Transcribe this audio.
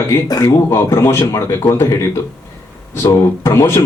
ನೀವು ಪ್ರಮೋಷನ್ ಮಾಡಬೇಕು ಅಂತ ಹೇಳಿದ್ದು. So promotion.